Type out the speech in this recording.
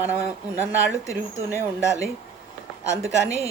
మనం ఉన్ననాళ్ళు తిరుగుతూనే ఉండాలి. అందుకని.